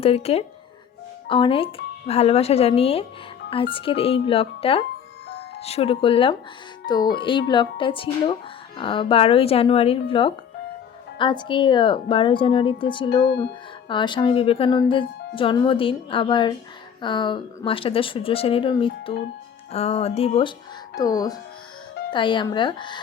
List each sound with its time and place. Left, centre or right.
0.0 s speech: left
13.2 s speech: left
13.8 s speech: centre